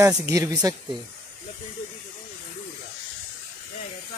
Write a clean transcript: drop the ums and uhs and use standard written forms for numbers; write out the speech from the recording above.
यहाँ से गिर भी सकते हैं।